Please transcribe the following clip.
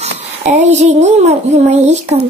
Извини, Маришка.